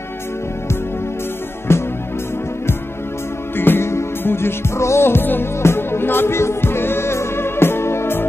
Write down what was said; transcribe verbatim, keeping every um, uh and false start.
Ты будешь розой на песке.